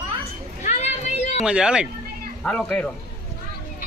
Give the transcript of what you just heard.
મજા હાલે. હાલો કર્યો.